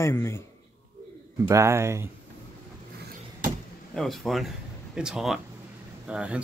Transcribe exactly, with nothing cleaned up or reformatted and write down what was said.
Me. Bye. That was fun. It's hot. Uh, hence.